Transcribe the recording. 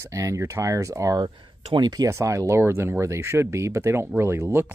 And your tires are 20 PSI lower than where they should be, but they don't really look